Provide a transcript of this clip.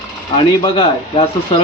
आणि बघा, हे असं सरळ.